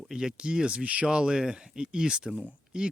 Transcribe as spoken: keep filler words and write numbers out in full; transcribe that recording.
Які звіщали істину. І